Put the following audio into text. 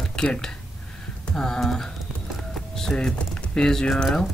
Get, say page URL.